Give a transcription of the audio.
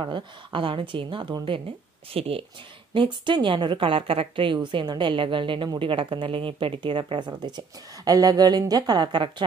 അതാണ് ചെയ്യുന്നത്. അതുകൊണ്ട് തന്നെ ശരിയായി. നെക്സ്റ്റ് ഞാനൊരു colour corrector use ചെയ്യുന്നുണ്ട്. എല്ലാ ഗേളിന്റെ മുടി കിടക്കുന്നില്ല, ഞാൻ ഇപ്പോൾ എഡിറ്റ് ചെയ്തപ്പോഴാണ് ശ്രദ്ധിച്ചത്. എല്ലാ ഗേളിന്റെ കളർ കറക്ടർ.